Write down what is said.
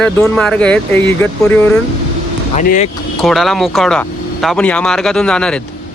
दोन मार्ग आहेत, एक इगतपुरीवरून आणि एक खोडाला मोखाडा. तर आपण या मार्गातून जाणार आहेत.